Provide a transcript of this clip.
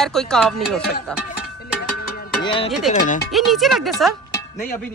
कोई काम नहीं हो सकता। ये नीचे रख दे सर। नहीं, अभी।